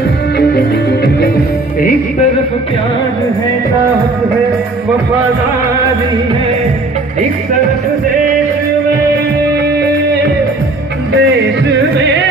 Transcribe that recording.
एक तरफ प्यार है, चाहत है, वफादारी है, एक तरफ देश में, देश में।